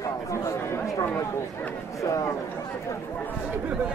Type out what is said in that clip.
So.